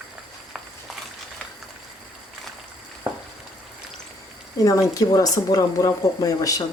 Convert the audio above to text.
İnanın ki burası buram buram kokmaya başladı.